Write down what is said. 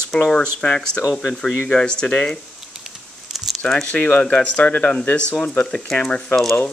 Explorers packs to open for you guys today. So I actually got started on this one, but the camera fell over.